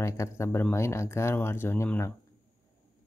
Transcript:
Mereka tetap bermain agar Warzone-nya menang.